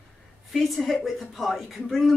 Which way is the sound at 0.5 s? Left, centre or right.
Centre.